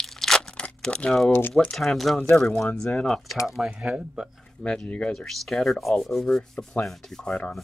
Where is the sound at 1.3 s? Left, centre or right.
Left.